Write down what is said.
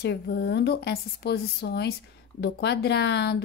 Observando essas posições do quadrado.